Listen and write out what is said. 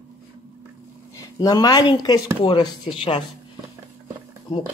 На маленькой скорости сейчас.